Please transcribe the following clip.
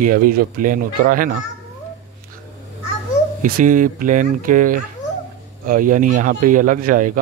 ये अभी जो प्लेन उतरा है ना, इसी प्लेन के यानी यहाँ पे ये लग जाएगा।